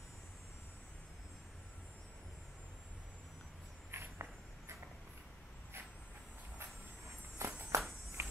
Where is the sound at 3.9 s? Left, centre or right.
Right.